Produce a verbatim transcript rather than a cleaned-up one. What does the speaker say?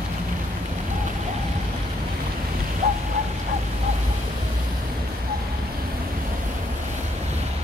(no speech)